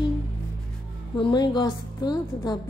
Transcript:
Mamãe gosta tanto da